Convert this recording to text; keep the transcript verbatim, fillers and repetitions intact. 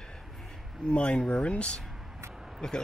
Mine ruins. Look at